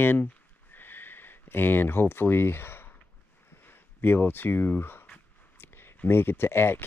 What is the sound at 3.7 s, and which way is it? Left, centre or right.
Speech, left.